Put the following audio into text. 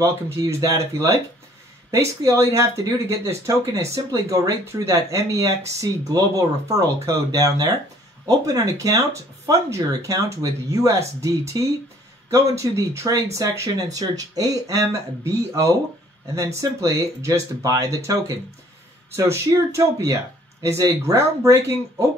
Welcome to use that if you like. Basically, all you'd have to do to get this token is simply go right through that MEXC Global referral code down there, open an account, fund your account with USDT, go into the trade section and search AMBO, and then simply just buy the token. So Sheertopia is a groundbreaking